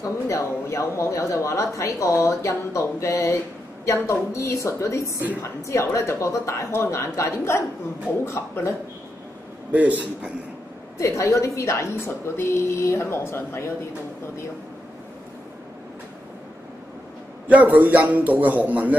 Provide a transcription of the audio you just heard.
咁又有網友就話啦，睇過印度醫術嗰啲視頻之後咧，就覺得大開眼界。點解唔普及嘅咧？咩視頻啊？即係睇嗰啲飛達醫術嗰啲，喺網上睇嗰啲都嗰啲咯。因為佢印度嘅學問咧。